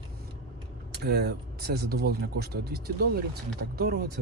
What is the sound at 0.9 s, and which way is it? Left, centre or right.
Speech, right.